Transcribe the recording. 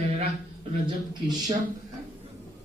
रजब की शब है।